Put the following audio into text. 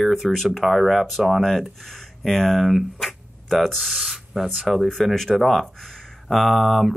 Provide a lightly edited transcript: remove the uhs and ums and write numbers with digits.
Threw some tie wraps on it, and that's how they finished it off.